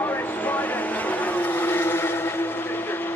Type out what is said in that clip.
RS Spider.